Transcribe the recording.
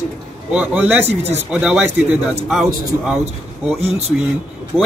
Or unless if it is otherwise stated that out to out or in to in. But